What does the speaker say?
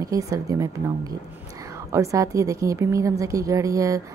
कहा सर्दियों में पहनाऊँगी। और साथ ही देखें ये भी मीर हमज़ा की गाड़ी है।